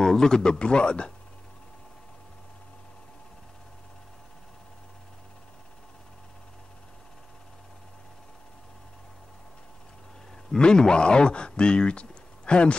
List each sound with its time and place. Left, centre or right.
0.0 s speech: centre
10.5 s speech: centre